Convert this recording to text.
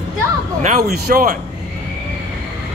Double. Now we short.